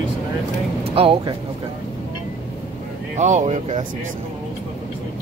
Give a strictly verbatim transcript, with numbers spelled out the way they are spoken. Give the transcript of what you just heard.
And everything. Oh, okay, okay. Oh, okay. I see what you're saying.